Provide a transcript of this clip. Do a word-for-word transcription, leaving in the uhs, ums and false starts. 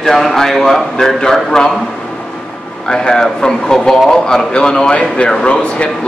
Down in Iowa, their dark rum. I have from Koval out of Illinois, their rose hip.